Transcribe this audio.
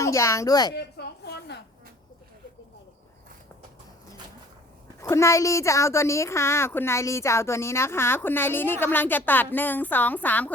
ยางด้วย เก็บสองคนน่ะ คุณนายลีจะเอาตัวนี้ค่ะ คุณนายลีจะเอาตัวนี้นะคะ คุณนายลีนี่กำลังจะตัดหนึ่งสองสาม